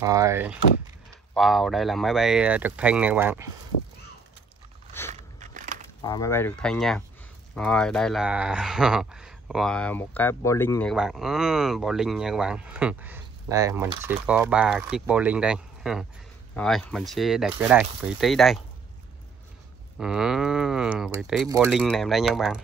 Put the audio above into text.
Rồi, wow, đây là máy bay trực thăng này các bạn. Rồi, máy bay trực thăng nha. Rồi đây là một cái bowling này các bạn. Bowling nha các bạn. Đây mình sẽ có 3 chiếc bowling đây. Rồi mình sẽ đặt ở đây, vị trí đây. Vị trí bowling này đây nha các bạn.